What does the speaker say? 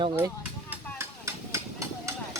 น้องเอ้ย